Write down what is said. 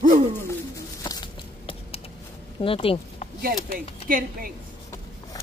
Nothing. Get it, Banks. Get it, Banks.